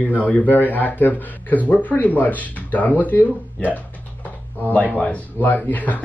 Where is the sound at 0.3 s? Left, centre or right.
Left.